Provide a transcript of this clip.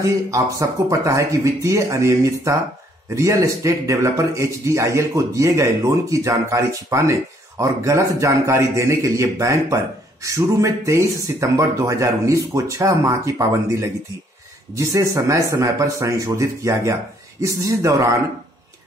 कि आप सबको पता है कि वित्तीय अनियमितता, real estate developer HDIL को दिए गए लोन की जानकारी छिपाने और गलत जानकारी देने के लिए बैंक पर शुरू में 23 सितंबर 2019 को 6 माह की पाबंदी लगी थी, जिसे समय समय पर संशोधित किया गया। इसी दौरान।